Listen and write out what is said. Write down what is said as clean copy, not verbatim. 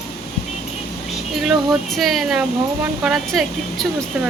এগুলো হচ্ছে না ভগবান করাচ্ছে, কিচ্ছু বুঝতে পারছি।